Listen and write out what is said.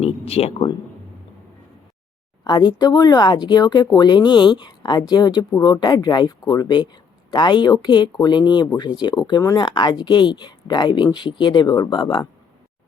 নিচ্ছি এখন। আদিত্য বলল আজকে ওকে কোলে নিয়েই আজ যে হচ্ছে পুরোটা ড্রাইভ করবে, তাই ওকে কোলে নিয়ে বসেছে। ওকে মনে হয় আজকেই ড্রাইভিং শিখিয়ে দেবে ওর বাবা।